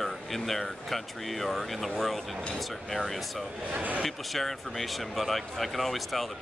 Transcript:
In their country or in the world in certain areas. So people share information, but I can always tell that.